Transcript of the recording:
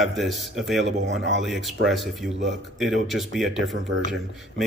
Have this available on AliExpress if you look. It'll just be a different version.